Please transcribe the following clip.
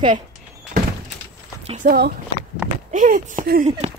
Okay. So, it's.